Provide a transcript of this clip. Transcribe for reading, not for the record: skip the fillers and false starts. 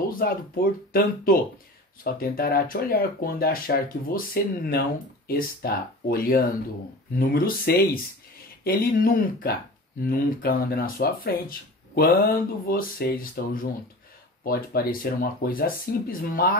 Ousado, portanto, só tentará te olhar quando achar que você não está olhando. Número 6. Ele nunca, nunca anda na sua frente quando vocês estão juntos. Pode parecer uma coisa simples, mas